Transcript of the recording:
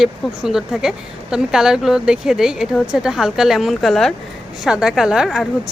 খুব সুন্দর থাকে। তো আমি কালারগুলো দেখিয়ে দেই। এটা হচ্ছে একটা হালকা লেমন কালার, সাদা কালার, আর হচ্ছে।